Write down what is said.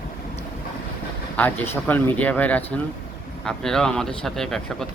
আর যে সকল মিডিয়া ভাইরা আছেন, আপনারাও আমাদের সাথে ব্যবসা করতে।